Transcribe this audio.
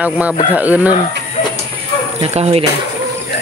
Og mga baghaunon. Nakahoy da.